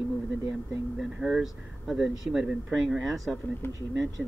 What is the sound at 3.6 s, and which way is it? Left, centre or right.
Speech, left.